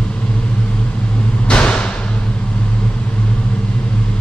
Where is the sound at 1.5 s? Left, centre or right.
Left.